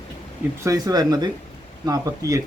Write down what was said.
Hip size വരുന്നത് 48.